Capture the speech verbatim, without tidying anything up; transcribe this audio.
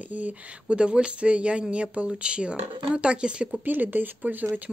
И удовольствия я не получила. Ну так, если купили, да использовать.